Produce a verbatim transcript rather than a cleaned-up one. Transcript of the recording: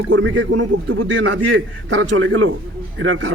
কর্মীকে কোনো বক্তব্য দিয়ে না দিয়ে তারা চলে গেল, এটার কারণ।